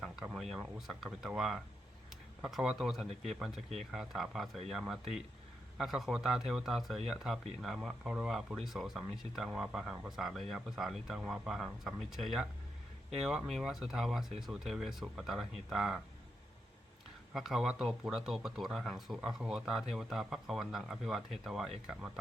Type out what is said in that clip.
Saṅkameyyāma, upasaṅkamitvā bhagavato santike pañcake gāthā bhāseyyāmāti. Atha kho tā devatā seyyathāpi nāma balavā puriso sammiñjitaṃ vā bāhaṃ pasāreyya, pasāritaṃ vā bāhaṃ sammiñjeyya, evameva suddhāvāsesu devesu antarahitā bhagavato purato pāturahaṃsu. Atha kho tā devatā bhagavantaṃ abhivādetvā ekamantaṃ